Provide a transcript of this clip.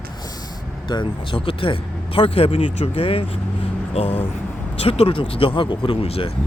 일단 저 끝에 Park Avenue 쪽에 철도를 좀 구경하고 그리고 이제.